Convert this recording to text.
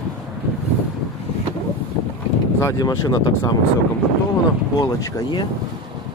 Ззаді машина так само все укомплектована, полочка є.